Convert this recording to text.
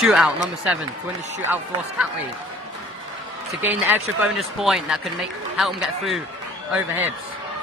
Shootout, number 7, to win the shootout for Ross County. To gain the extra bonus point that could help them get through over Hibs.